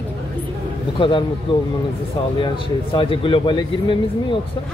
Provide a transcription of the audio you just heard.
Bu kadar mutlu olmanızı sağlayan şey sadece globale girmemiz mi yoksa?